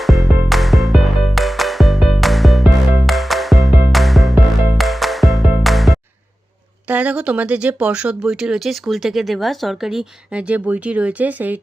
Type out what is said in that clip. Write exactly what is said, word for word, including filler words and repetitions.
তাহলে দেখো, তোমাদের যে পর্ষদ বইটি রয়েছে, স্কুল থেকে দেওয়া সরকারি যে বইটি রয়েছে, সেই।